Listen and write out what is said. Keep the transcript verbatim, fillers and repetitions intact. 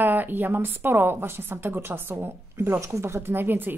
Ja mam sporo właśnie z tamtego czasu bloczków, bo wtedy najwięcej.